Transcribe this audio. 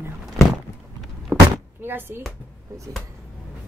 Can you guys see? Let me see.